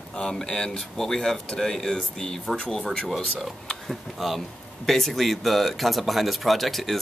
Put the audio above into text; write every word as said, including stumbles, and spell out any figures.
Um, and what we have today is the Virtual Virtuoso. Um, basically, the concept behind this project is